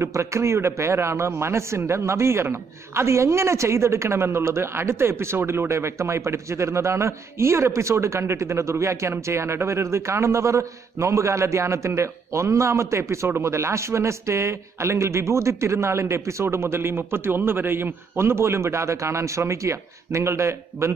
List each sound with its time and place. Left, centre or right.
0.0 s a woman's voice: right